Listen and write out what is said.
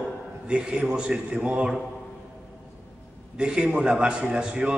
Dejemos el temor, dejemos la vacilación.